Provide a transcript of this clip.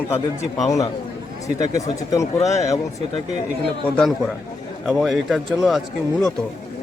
তাদের যে পাওনা সেটাকে সচেতন করা এবং সেটাকে এখানে প্রদান করা, এবং এটার জন্য আজকে মূলত।